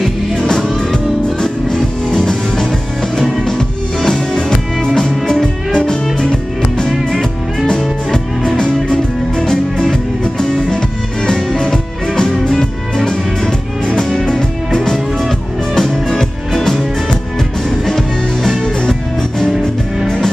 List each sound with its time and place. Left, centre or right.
2.0 s music: centre
5.7 s music: left
9.5 s music: centre
10.4 s music: left
13.8 s music: centre
17.8 s music: centre